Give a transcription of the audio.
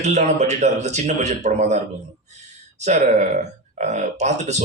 லிட்டிலான பட்ஜெட்டாக இருக்கும் சார், சின்ன பட்ஜெட் படமாக தான் இருக்கும் சார். பார்த்துட்டு.